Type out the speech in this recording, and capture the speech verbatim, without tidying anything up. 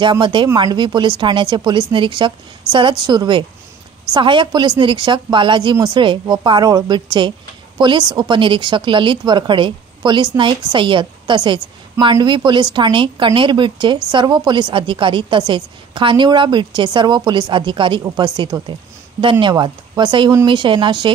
ज्यामध्ये मांडवी पोलीस ठाण्याचे पोलीस निरीक्षक शरद सुर्वे, सहाय्यक पोलीस निरीक्षक बालाजी मुसळे व पारोळ बीटचे पोलीस उपनिरीक्षक ललित वरखडे, पोलीस नाईक सय्यद तसेच मांडवी पोलीस ठाणे कणेर बीटचे सर्व पोलीस अधिकारी तसेच खानिवडा बीटचे सर्व पोलीस अधिकारी उपस्थित होते. धन्यवाद. वसईहून मी शहनाज शेख.